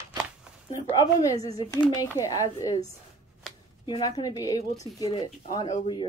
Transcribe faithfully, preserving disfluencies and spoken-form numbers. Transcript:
The problem is, is if you make it as is, you're not gonna be able to get it on over your